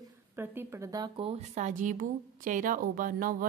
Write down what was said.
प्रतिस्पर्धा को साजीबू चेराओबा 9 वर्ष।